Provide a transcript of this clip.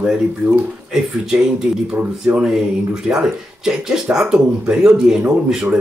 Modelli più efficienti di produzione industriale. C'è stato un periodo di enormi